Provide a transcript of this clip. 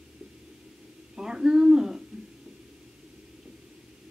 Partner them up.